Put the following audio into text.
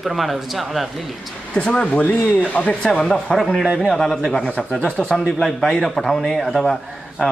प्रमाणहरू चाहिँ अदालतले लिन्छ। त्यसो भए भोलि अपेक्षाभन्दा फरक निर्णय पनि अदालतले गर्न सक्छ, जस्तो सन्दीपलाई बाहिर पठाउने अथवा।